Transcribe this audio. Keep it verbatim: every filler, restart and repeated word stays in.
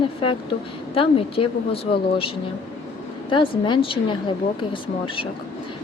Ефекту та миттєвого зволоження та зменшення глибоких зморшок.